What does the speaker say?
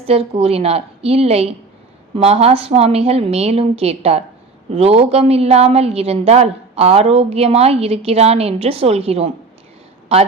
கூறினார், இல்லை. மகாசுவாமிகள் மேலும் கேட்டார், ரோகமில்லாமல் இருந்தால் ஆரோக்கியமாய் இருக்கிறான் என்று சொல்கிறோம்.